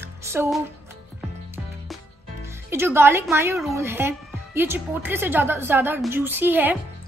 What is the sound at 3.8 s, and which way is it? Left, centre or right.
A woman's voice, centre.